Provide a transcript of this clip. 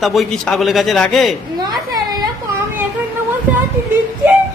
বই কি ছাগলের কাছে রাখে? না স্যার, এরকম আমি এখানে বসে আছি, দিচ্ছে।